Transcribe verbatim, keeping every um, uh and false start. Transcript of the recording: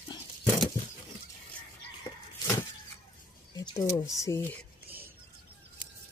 Ito si